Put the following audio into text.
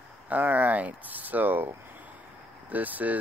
Alright, so this is